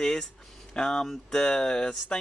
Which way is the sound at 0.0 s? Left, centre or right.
Left.